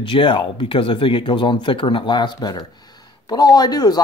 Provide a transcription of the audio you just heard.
Gel because I think it goes on thicker and it lasts better. But all I do is